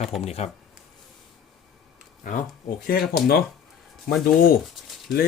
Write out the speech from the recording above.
ครับผมนี่ครับ เอาโอเคครับผมเนาะ มาดู